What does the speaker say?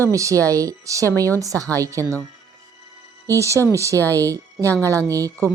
മിശിഹായെ ശെമയോൻ സഹായിക്കുന്നു. ഈശോ മിശിഹായെ ഞങ്ങൾ അങ്ങേ.